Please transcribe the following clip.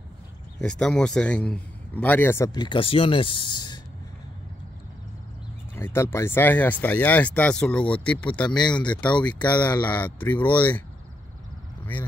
Estamos en varias aplicaciones. Ahí está el paisaje, hasta allá está su logotipo también, donde está ubicada la Three Brothers. Mira.